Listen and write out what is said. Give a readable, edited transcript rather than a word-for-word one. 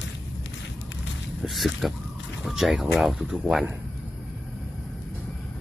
รู้สึกกับหัวใจของเราทุกๆวัน